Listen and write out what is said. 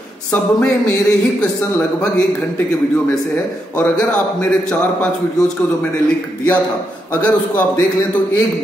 सब में मेरे ही क्वेश्चन लगभग 1 घंटे के वीडियो में से है। और अगर आप मेरे 4-5 वीडियोज को जो मैंने लिंक दिया था, अगर उसको आप देख लें तो एक